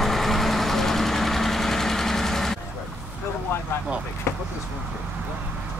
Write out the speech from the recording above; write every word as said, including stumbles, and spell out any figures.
Fill the white rack. Put this one here.